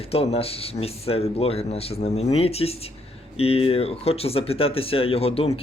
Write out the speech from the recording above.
Хто наш місцевий блогер, наша знаменитість. І хочу запитатися його думки.